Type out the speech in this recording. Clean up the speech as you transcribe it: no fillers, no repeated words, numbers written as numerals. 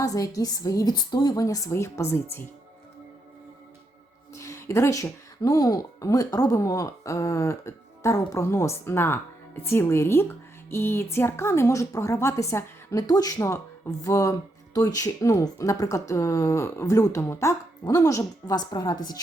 За якісь свої відстоювання своїх позицій. І, до речі, ну, ми робимо таропрогноз на цілий рік, і ці аркани можуть програватися не точно в той чи, ну, наприклад, в лютому, так? Воно може у вас програтися.